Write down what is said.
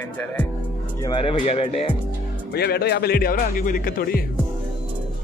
है। ये हमारे भैया बैठे हैं, भैया बैठो यहाँ पे, लेट जाओ ना, आगे कोई दिक्कत थोड़ी है।